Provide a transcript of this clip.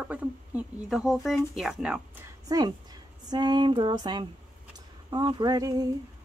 With the whole thing? Yeah, no. Same. Same girl, same. Alrighty.